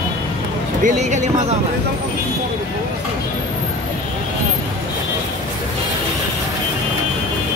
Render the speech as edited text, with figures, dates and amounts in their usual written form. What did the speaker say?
দিলেই খালি মজা না।